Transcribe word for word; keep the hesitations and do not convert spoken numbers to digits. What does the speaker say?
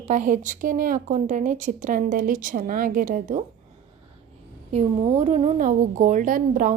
ಸ್ವಲ್ಪ ಹೆಚ್ಚಿಗೆನೇ ಹಾಕ್ಕೊಂಡ್ರೇ ಚಿತ್ರಾನ್ನದಲ್ಲಿ ಚೆನ್ನಾಗಿರೋದು. ಇವು ಮೂರೂ ನಾವು ಗೋಲ್ಡನ್ ಬ್ರೌನ್.